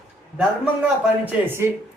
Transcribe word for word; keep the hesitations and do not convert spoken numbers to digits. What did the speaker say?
ధర్మంగా పనిచేసి.